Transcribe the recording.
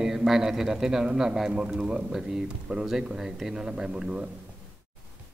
Bài này thầy đặt tên nó là bài một lúa, bởi vì project của thầy tên nó là bài một lúa.